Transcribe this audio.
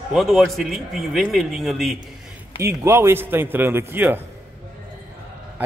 Quando o óleo ser limpinho, vermelhinho ali, igual esse que tá entrando aqui, ó.